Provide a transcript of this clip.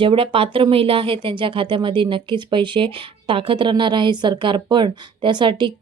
जेवढ्या पात्र महिला आहेत त्यांच्या खात्यामध्ये नक्कीच पैसे टाकत राहणार आहे सरकार, पण त्यासाठी.